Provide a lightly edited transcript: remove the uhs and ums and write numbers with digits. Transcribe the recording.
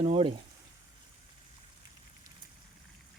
ನೋಡಿ.